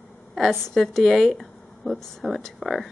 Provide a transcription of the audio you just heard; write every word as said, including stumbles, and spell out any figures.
S fifty-eight. Whoops, I went too far.